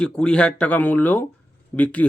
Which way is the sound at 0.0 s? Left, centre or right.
Centre.